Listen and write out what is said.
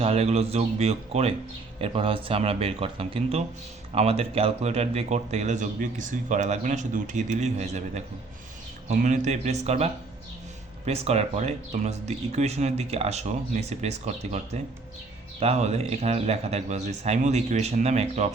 তাহলে এগুলো যোগ বিয়োগ করে এরপর হচ্ছে আমরা বের করতাম। কিন্তু আমাদের ক্যালকুলেটর দিয়ে করতে গেলে যোগ বিয়োগ কিছুই করা লাগবে না, শুধু উঠিয়ে দিলেই হয়ে যাবে। দেখো, হোম মেনুতে প্রেস করবা, প্রেস করার পরে তোমরা যদি ইকুয়েশনের দিকে আসো নিচে প্রেস করতে করতে, তাহলে এখানে লেখা দেখবা যে সাইমুল ইকুয়েশন নামে একটা।